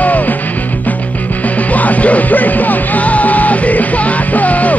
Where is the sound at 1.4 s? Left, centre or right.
Left.